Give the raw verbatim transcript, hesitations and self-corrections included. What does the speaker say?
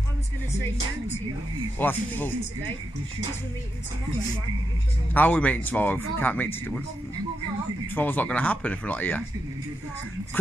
I was going to say no to you. Well, that's, well, today because we're meeting tomorrow. How are we meeting tomorrow if we can't meet today? Tomorrow's not going to happen if we're not here.